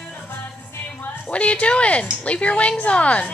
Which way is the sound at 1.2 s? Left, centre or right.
Left.